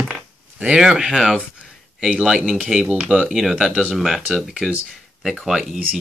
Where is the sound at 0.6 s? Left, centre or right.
Right.